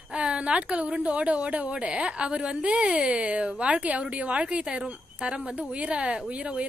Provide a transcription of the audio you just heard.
நாட்கள் உருண்டு ஓட ஓட ஓட அவர் வந்து அவருடைய வாழ்க்கை தரம் வந்து உயர உயர உயர.